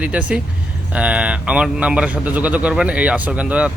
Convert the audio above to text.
দিতেছি। আমার নাম্বারের সাথে যোগাযোগ করবেন। এই আশ্রয়কেন্দ্র।